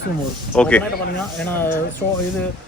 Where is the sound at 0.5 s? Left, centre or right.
Centre.